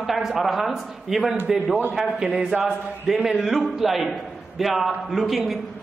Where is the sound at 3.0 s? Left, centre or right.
Centre.